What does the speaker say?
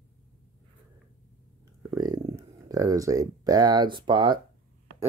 I mean, that is a bad spot.